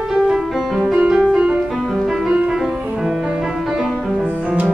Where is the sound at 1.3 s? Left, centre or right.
Right.